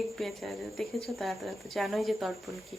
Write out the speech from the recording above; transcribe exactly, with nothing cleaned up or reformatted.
দেখবে, যারা যারা দেখেছো তারা তারা তো জানোই যে তর্পণ কি।